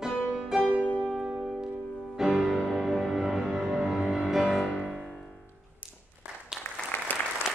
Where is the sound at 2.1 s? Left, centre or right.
Centre.